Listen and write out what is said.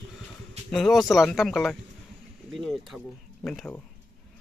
Nwng o chwla ni tam kwlai? Bini thagu. Bini thagu.